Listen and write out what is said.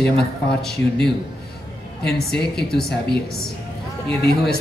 Se llama Thought You Knew. Pensé que tú sabías. Y dijo, es